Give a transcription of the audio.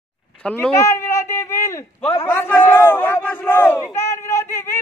किसान विरोधी बिल वापस लो, वापस लो। किसान विरोधी बिल।